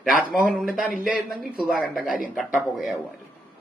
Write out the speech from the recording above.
രാജ്മോഹൻ ഉണ്ണിത്താൻ ഇല്ലായിരുന്നെങ്കിൽ സുധാകരന്റെ കാര്യം കട്ടപ്പുകയാവുമായിരുന്നു.